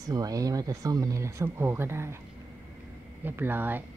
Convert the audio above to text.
สวยว่าจะส้มอันนี้แหละส้มโอก็ได้ เรียบร้อย